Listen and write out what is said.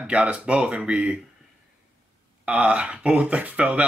Got us both, and we both like fell down.